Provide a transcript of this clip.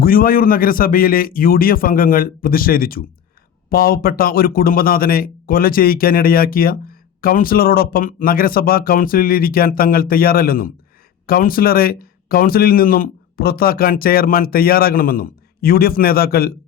ഗുരുവായൂർ നഗരസഭയിലെ UDF അംഗങ്ങൾ പ്രതിഷേധിച്ചു. പാവപ്പെട്ട ഒരു കുടുംബനാഥനെ കൊല ചെയ്യിക്കാനിടയാക്കിയ കൗൺസിലറോടൊപ്പം നഗരസഭാ കൗൺസിലിലിരിക്കാൻ തങ്ങൾ തയ്യാറല്ലെന്നും കൗൺസിലറെ കൗൺസിലിൽ നിന്നും പുറത്താക്കാൻ ചെയർമാൻ തയ്യാറാകണമെന്നും UDF നേതാക്കൾ.